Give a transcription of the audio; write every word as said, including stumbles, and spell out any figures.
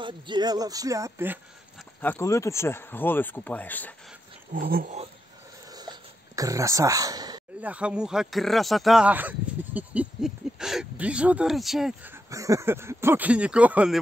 Дело в шляпе. А коли тут ще голий скупаєшся? Ух, краса. Бляха-муха, красота. Біжу до речей, поки нікого не.